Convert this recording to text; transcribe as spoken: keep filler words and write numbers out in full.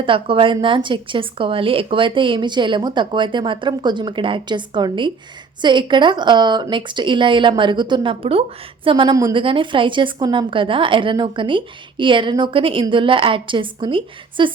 తక్కువైందా అని చెక్ చేసుకోవాలి. ఎక్కువైతే ఏమీ చేయలేము, తక్కువైతే మాత్రం కొంచెం ఇక్కడ యాడ్ చేసుకోండి. సో ఇక్కడ నెక్స్ట్ ఇలా ఇలా మరుగుతున్నప్పుడు సో మనం ముందుగానే ఫ్రై చేసుకున్నాం కదా ఎర్ర నూకని, ఈ ఎర్ర నూకని ఇందులో యాడ్ చేసుకుని సో.